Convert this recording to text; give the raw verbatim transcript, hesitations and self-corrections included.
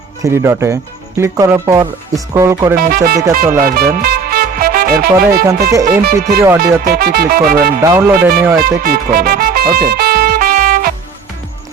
Three ডটে click করার পর স্ক্রল করে নিচের দিকে চলে আসবেন। এরপরে এখান থেকে এমপি থ্রি অডিওতে একটি ক্লিক করবেন, ডাউনলোড এনিওয়েতে ক্লিক করবেন। ওকে।